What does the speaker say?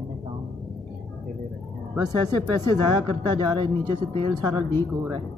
बस ऐसे पैसे ज़ाया करता जा रहा है, नीचे से तेल सारा लीक हो रहा है।